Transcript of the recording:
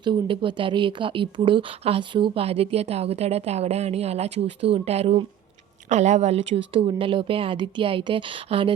ఉండిపోతారు. ఇక ఇప్పుడు ఆ సూప్ ఆదిత్య తాగుతాడా తాగడా అని అలా చూస్తూ ఉంటారు. అలా వాళ్ళు చూస్తూ ఉన్నలోపే ఆదిత్య అయితే ఆనంద్.